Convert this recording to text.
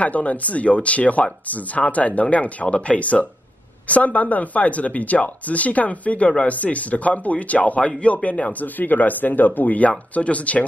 态都能自由切换，只差在能量条的配色。三版本 Faiz 的比较，仔细看 Figuarts 6的髋部与脚踝与右边两只 Figuarts Standard 不一样，这就是前。